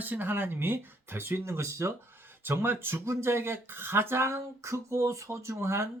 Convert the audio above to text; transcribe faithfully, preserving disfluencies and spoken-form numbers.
하나님이 될 수 있는 것이죠. 정말 죽은 자에게 가장 크고 소중한.